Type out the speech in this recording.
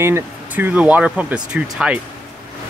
To the water pump is too tight.